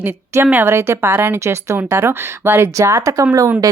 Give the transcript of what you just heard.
నిత్యం ఎవరైతే పారాయణ చేస్తూ ఉంటారో వారి జాతకంలో ఉండే